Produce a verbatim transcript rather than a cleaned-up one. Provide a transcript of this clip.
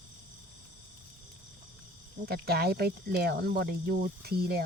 มันกระจายไปแล้วมันบ่ได้อยู่ทีแล้ว